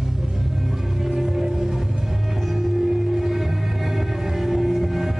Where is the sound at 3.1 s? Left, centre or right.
Centre.